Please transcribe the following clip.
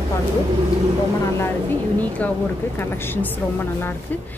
பல்லு ரொம்ப நல்லா இருக்குது, யூனிக்காகவும் இருக்குது, கலெக்ஷன்ஸ் ரொம்ப நல்லாயிருக்கு.